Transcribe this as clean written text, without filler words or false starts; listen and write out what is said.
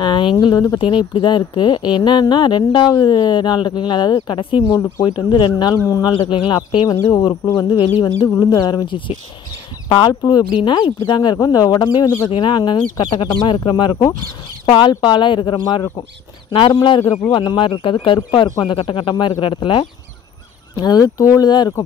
எங்களுது வந்து பார்த்திங்கன்னா இப்படி தான் இருக்குது. என்னென்னா ரெண்டாவது நாள் இருக்கு இல்லைங்களா, அதாவது கடைசி மோல்டு போயிட்டு வந்து 2 நாள் 3 நாள் இருக்கு இல்லைங்களா, அப்பயே வந்து ஒவ்வொரு புழு வந்து வெளியே வந்து விழுந்த ஆரம்பிச்சிச்சு. பால் புழு எப்படின்னா இப்படி தாங்க இருக்கும். இந்த உடம்பே வந்து பார்த்திங்கன்னா அங்கங்கே கட்ட கட்டமாக இருக்கிற மாதிரி இருக்கும், பால் பாலாக இருக்கிற மாதிரி இருக்கும். நார்மலாக இருக்கிற புழு அந்த மாதிரி இருக்காது, கருப்பாக இருக்கும். அந்த கட்ட கட்டமாக இருக்கிற இடத்துல, அதாவது தோல் தான் இருக்கும்.